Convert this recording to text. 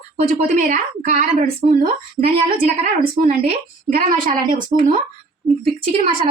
కొంచెం కొత్తిమీర, కారం 2 స్పూన్లు, ధనియాలు జీలకర్ర 2 స్పూన్లు అండి, గరం మసాలా అండి 1 స్పూను, చికెన్ మసాలా.